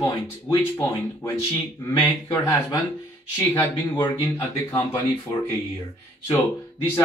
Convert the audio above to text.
Which point, when she met her husband, she had been working at the company for a year. So these